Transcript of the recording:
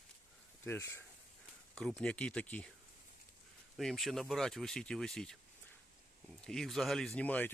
Теж крупняки такі. Ну, їм ще набирати, висіть і висіть. Їх взагалі знімають.